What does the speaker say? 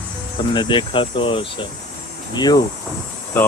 તમને દેખાતો હશે વ્યૂ. તો.